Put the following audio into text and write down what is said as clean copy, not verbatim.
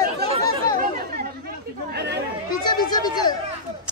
पीछे पीछे पीछे।